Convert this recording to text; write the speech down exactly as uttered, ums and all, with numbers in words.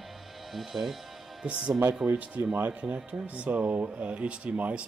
Okay. This is a micro H D M I connector, so uh, H D M I.